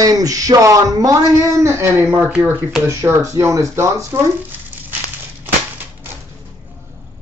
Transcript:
Sean Monahan, and a marquee rookie for the Sharks, Joonas Donskoi.